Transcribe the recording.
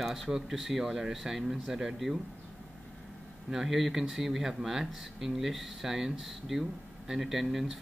Classwork to see all our assignments that are due. Now here you can see we have maths, English, science due, and attendance